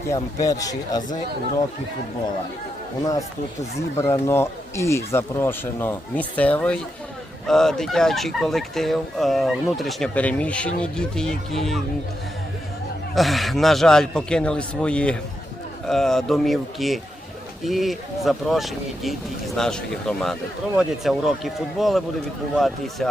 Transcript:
Дітям перші ази уроки футбола. У нас тут зібрано і запрошено місцевий дитячий колектив, внутрішньо переміщені діти, які, на жаль, покинули свої домівки, і запрошені діти із нашої громади. Проводяться уроки футболу, буде відбуватися.